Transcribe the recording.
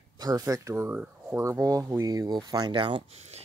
Perfect or horrible, we will find out.